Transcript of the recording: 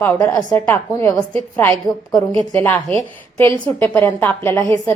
Powder असं टाकून व्यवस्थित फ्राय करून घेतलेलं आहे. तेल सुटेपर्यंत आपल्याला हे सर्व.